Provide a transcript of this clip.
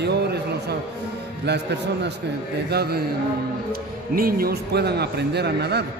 Mayores, las personas de edad, niños puedan aprender a nadar.